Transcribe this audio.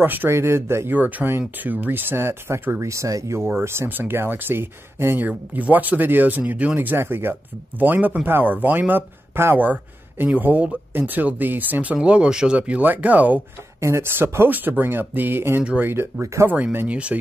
Frustrated that you are trying to reset, factory reset your Samsung Galaxy, and you've watched the videos and you're doing exactly, you got volume up and power, volume up, power, and you hold until the Samsung logo shows up, you let go, and it's supposed to bring up the Android recovery menu so